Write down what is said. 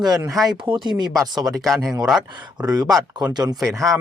เงินให้ผู้ที่มีบัตรสวัสดิการแห่งรัฐ หรือบัตรคนจนเฟส 5